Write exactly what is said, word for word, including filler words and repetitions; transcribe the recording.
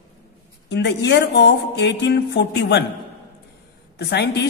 In the year of eighteen forty-one, the scientist